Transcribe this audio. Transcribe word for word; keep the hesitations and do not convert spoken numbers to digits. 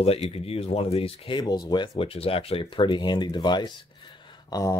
That you could use one of these cables with, which is actually a pretty handy device. Um,